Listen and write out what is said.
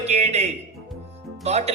கேடு. பாட்டில்.